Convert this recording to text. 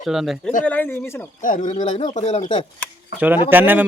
చూడండి. 2000 అయింది ఈ మిషన్. 2000 అయినా 10,000 అయింది. చూడండి, 10 mm.